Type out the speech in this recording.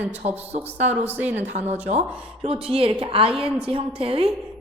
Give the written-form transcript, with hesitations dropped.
접속사로 쓰이는 단어죠. 그리고 뒤에 이렇게 ing 형태의